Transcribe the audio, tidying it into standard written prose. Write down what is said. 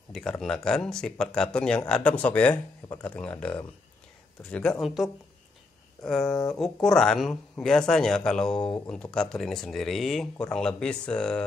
Dikarenakan sifat katun yang adem sob ya, sifat katun yang adem. Terus juga untuk ukuran, biasanya kalau untuk katun ini sendiri kurang lebih